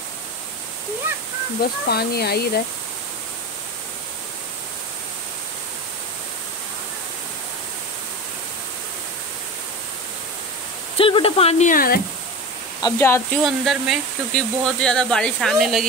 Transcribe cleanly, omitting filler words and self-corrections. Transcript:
बस पानी आ ही रहा है। चल बेटा पानी आ रहा है। अब जाती हूँ अंदर में क्योंकि बहुत ज़्यादा बारिश आने लगी।